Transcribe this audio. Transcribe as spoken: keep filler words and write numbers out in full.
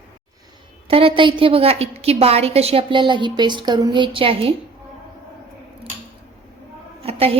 तर आता इथे बघा, इतकी बारीक अशी आपल्याला ही पेस्ट करून घ्यायची आहे. आता हे.